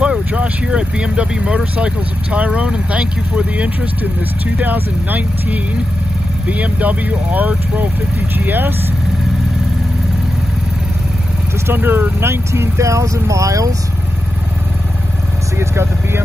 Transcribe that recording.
Hello, Josh here at BMW Motorcycles of Tyrone, and thank you for the interest in this 2019 BMW R1250 GS. Just under 19,000 miles. See, it's got the